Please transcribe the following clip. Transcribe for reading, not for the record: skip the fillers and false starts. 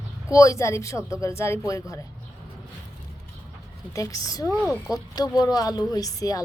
কই জারিফ শব্দ করে, জারিফ ওই ঘরে। দেখছো কত বড় আলু হইছে।